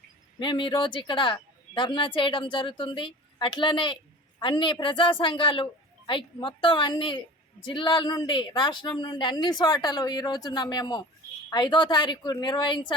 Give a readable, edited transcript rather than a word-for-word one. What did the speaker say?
మేము ఈరోజు ఇక్కడ ధర్నా చేయడం జరుగుతుంది. అట్లనే అన్ని ప్రజా సంఘాలు మొత్తం అన్ని జిల్లాల నుండి, రాష్ట్రం నుండి అన్ని చోటలు ఈ రోజున మేము 5వ తారీఖు నిర్వహించాలి.